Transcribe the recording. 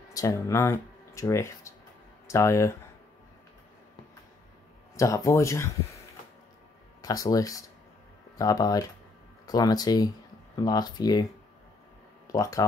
Eternal Night, Drift, Dire, Dark Voyager, Catalyst, Carbide, Calamity, and last few, Black.